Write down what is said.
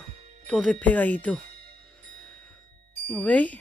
Todo despegadito. ¿Lo veis?